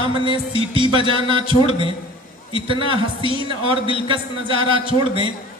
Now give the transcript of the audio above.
सामने सीटी बजाना छोड़ दें, इतना हसीन और दिलकश नजारा छोड़ दें।